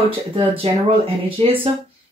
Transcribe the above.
The general energies.